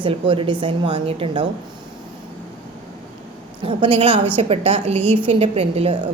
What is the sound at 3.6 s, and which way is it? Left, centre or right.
A woman's voice, right.